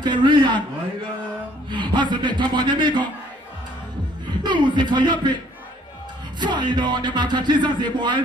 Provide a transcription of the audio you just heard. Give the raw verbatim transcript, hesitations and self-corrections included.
Berrian. As the better money me go. Lose it for your pay. Find out the matter is as a boy.